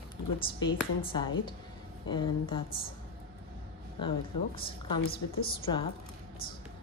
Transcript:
Good space inside, and that's how it looks. It comes with a strap. It's